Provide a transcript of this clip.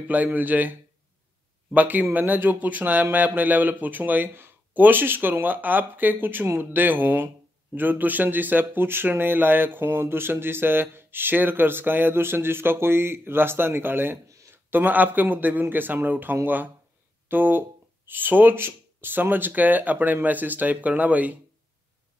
Reply मिल जाए। बाकी मैंने जो पूछना है मैं अपने लेवल पर पूछूंगा ही, कोशिश करूंगा आपके कुछ मुद्दे हों जो दुष्यंत जी से पूछने लायक हों, दुष्यंत जी से शेयर कर सका या दुष्यंत जी उसका कोई रास्ता निकालें, तो मैं आपके मुद्दे भी उनके सामने उठाऊंगा। तो सोच समझ के अपने मैसेज टाइप करना भाई।